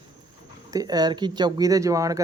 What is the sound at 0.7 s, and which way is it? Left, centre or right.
Speech, centre.